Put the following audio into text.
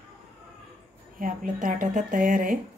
हे आपलं ताट आता तयार आहे.